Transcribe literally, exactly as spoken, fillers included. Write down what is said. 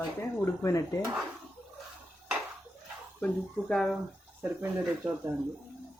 అయితే ఉడికిపోయినట్టే. కొంచెం ఉప్పు కారం సరిపోయిందో లేదో చూద్దామండి.